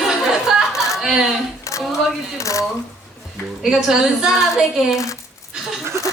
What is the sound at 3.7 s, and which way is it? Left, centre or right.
A woman's voice, centre.